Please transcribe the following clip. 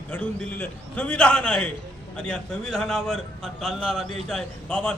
घडून दिलेलं संविधान आहे आणि या संविधानावर हा चालणारा देश आहे. बाबा.